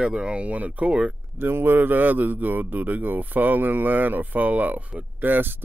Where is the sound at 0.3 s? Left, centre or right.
Right.